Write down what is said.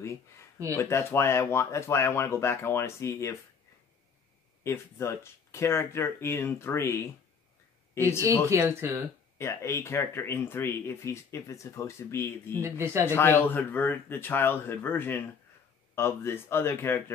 Yeah. But that's why I want to go back. I want to see if the character in 3 is supposed to, yeah, a character in 3, if it's supposed to be the childhood version of this other character.